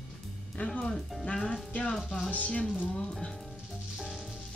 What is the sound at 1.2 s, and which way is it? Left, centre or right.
Speech, left.